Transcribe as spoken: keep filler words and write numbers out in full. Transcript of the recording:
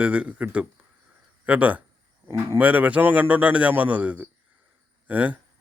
ഇത് കിട്ടും കേട്ടോ. ഉമ്മയുടെ വിഷമം കണ്ടുകൊണ്ടാണ് ഞാൻ വന്നത് ഇത്. ഏ.